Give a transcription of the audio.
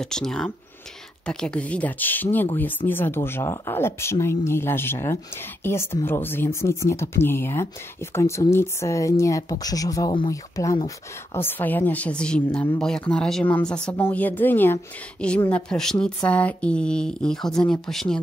Stycznia. Tak jak widać, śniegu jest nie za dużo, ale przynajmniej leży. Jest mróz, więc nic nie topnieje i w końcu nic nie pokrzyżowało moich planów oswajania się z zimnem, bo jak na razie mam za sobą jedynie zimne prysznice i chodzenie po śniegu.